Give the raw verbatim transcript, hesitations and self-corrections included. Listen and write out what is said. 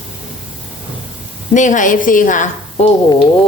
นี่ค่ะ FC ค่ะ โอ้โห